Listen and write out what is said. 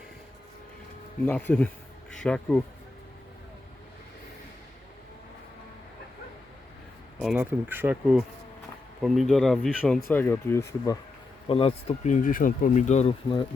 Na tym krzaku, o, na tym krzaku pomidora wiszącego, tu jest chyba ponad 150 pomidorów.